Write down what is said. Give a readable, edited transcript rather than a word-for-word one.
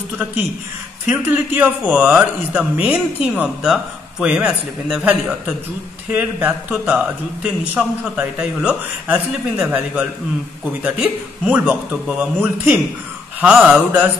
বস্তুটা কি? Futility of war is the main theme of the poem Asleep in the Valley. অর্থাৎ যুদ্ধের ব্যর্থতা, যুদ্ধের নৃশংসতা, এটাই হলো asleep in the valley কবিতাটির মূল বক্তব্য বা মূল theme. How does